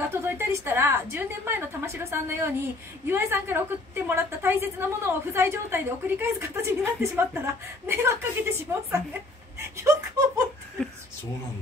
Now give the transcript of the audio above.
が届いたりしたら、10年前の玉城さんのように岩井さんから送ってもらった大切なものを不在状態で送り返す形になってしまったら迷惑かけてしまうさね。よく覚えてる。そうなんだ。